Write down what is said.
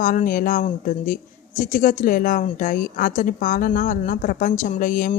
పాలన ఎలా ఉంటుంది? స్థితిగతులు ఎలా ఉంటాయి? అతని పాలన వలన ప్రపంచంలో ఏమి